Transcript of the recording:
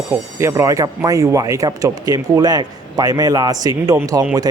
โหเรียบร้อยครับไม่ไหวครับจบเกมคู่แรกไปไม่ลาสิงห์โดมทองมวยไทย